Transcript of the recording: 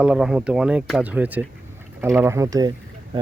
আল্লাহর রহমতে অনেক কাজ হয়েছে। আল্লাহর রহমতে।